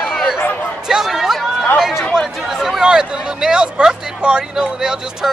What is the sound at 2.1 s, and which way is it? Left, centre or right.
Speech, centre.